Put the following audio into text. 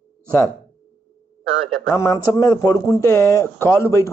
Sir. ఆ మంచం మీద పడుకుంటే కాళ్ళు బయటకు.